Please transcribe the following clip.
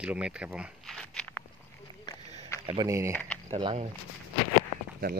กิโลเมตรครับผม ไอ้บันนี้นี่ด้านหลัง